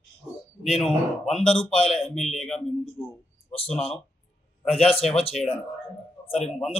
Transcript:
నేను 100 రూపాయల ఎమ్మెల్యేగా మీ ముందుకు వస్తున్నాను ప్రజాసేవ చేయడానికి. సరే, 100.